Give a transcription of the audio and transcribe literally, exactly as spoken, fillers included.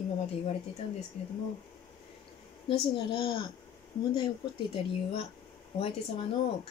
今まで言われていたんですけれども、なぜなら問題が起こっていた理由は、お相手様の。